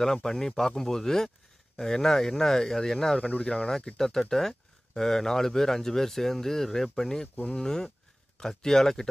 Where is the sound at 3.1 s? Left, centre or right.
Left.